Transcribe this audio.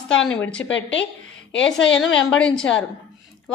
సమస్తాన్ని విడిచిపెట్టి యేసయ్యను వెంబడించారు.